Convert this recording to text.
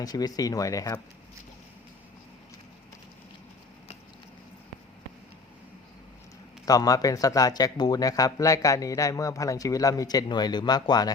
ชีวิต 4 หน่วยเลยครับ ต่อมาเป็น Star Jack Boost นะครับแลกการ์ดนี้ได้เมื่อพลังชีวิตเรามี 7 หน่วยหรือมากกว่านะ